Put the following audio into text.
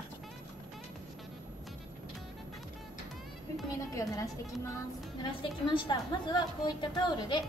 髪の毛を濡らしてきます。濡らしてきました。まずはこういったタオルで。